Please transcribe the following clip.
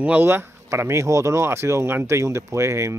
Ninguna duda, para mí Juego de Tronos ha sido un antes y un después en